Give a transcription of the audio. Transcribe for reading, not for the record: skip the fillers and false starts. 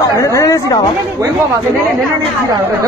နည်းနည်းလေးစီတာပါဝင်းခေါ်ပါနည်းနည်းလေးစီတာ။